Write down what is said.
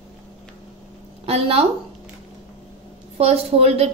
I'll now first hold the